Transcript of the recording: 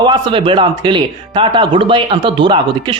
ಸಹವಾಸವೇ ಬೇಡ ಅಂತ ಹೇಳಿ ಟಾಟಾ ಗುಡ್ ಬೈ ಅಂತ ದೂರ ಆಗೋದಕ್ಕೆ.